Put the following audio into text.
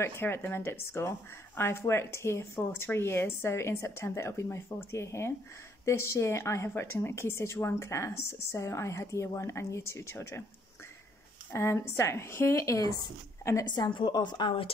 Work here at the Mendip School. I've worked here for 3 years, so in September it'll be my fourth year here. This year I have worked in a Key Stage 1 class, so I had Year 1 and Year 2 children. So here is an example of our